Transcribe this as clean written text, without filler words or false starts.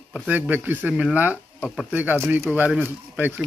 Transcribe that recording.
प्रत्येक व्यक्ति से मिलना और प्रत्येक आदमी के बारे में पैक्स।